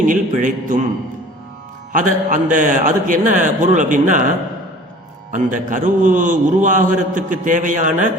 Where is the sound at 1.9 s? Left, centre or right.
Right.